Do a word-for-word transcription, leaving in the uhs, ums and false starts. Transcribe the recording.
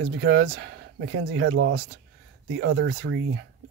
Is because Mackenzie had lost the other three.